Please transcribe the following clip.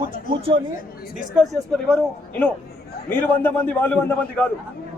కూర్చొని డిస్కస్ చేసుకొని ఎవరు మీరు 100 మంది వాళ్ళు 100 మంది కాదు.